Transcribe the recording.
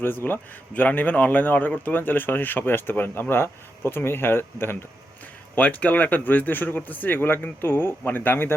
ড্রেসগুলো যারা নেবেন অনলাইনে অর্ডার করতে পারেন, চাইলে সরাসরি শপে আসতে পারেন। আমরা প্রথমেই হ্যাঁ দেখেন হোয়াইট কালার একটা ড্রেস দিয়ে শুরু করতেছি। এগুলা কিন্তু মানে দামি দামি।